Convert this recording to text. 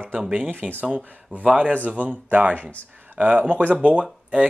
também, enfim, são várias vantagens. Uma coisa boa é